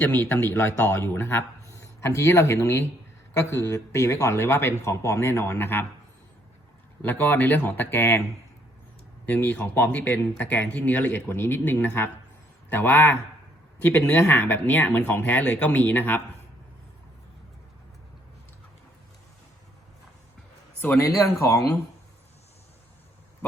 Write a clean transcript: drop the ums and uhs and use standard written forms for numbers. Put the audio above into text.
จะมีตำหนิรอยต่ออยู่นะครับ ทันทีที่เราเห็นตรงนี้ก็คือตีไว้ก่อนเลยว่าเป็นของปลอมแน่นอนนะครับ แล้วก็ในเรื่องของตะแกรง ยังมีของปลอมที่เป็นตะแกรงที่เนื้อละเอียดกว่านี้นิดนึงนะครับ แต่ว่าที่เป็นเนื้อห่างแบบนี้เหมือนของแท้เลยก็มีนะครับ ส่วนในเรื่องของ